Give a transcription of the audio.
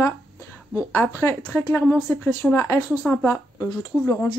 Bon, après, très clairement, ces pressions-là, elles sont sympas. Je trouve le rendu